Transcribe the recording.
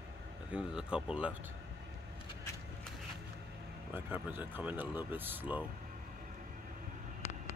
I think there's a couple left. My peppers are coming a little bit slow.